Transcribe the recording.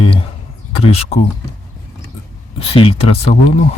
Кришку фільтра салону.